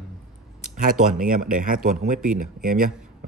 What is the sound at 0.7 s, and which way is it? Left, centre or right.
Speech, right.